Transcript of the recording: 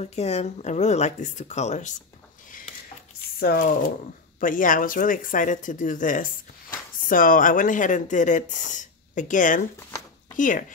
Again, I really like these two colors. So, but yeah, I was really excited to do this. So I went ahead and did it again here.